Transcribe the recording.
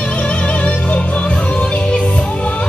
心に。